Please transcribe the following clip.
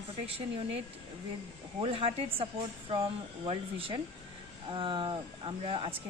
Protection Unit with wholehearted support from World Vision আমরা আজকে।